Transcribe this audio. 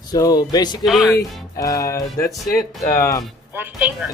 So basically, that's it.